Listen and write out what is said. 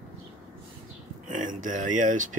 And yeah, this